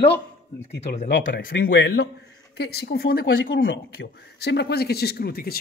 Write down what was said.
Il titolo dell'opera è Fringuello, che si confonde quasi con un occhio. Sembra quasi che ci scruti, che ci